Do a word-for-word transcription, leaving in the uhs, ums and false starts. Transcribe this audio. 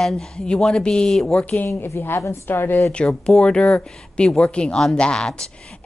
you want to be working, if you haven't started your border, be working on that.